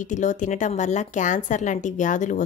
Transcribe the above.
వీటిలో తినటం వల్ల క్యాన్సర్ లాంటి వ్యాధులు.